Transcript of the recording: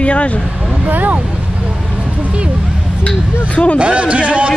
Virage. Bah non. C'est trop petit. Toi, on Voilà, toujours.